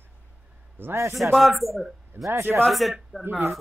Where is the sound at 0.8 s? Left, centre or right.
Right.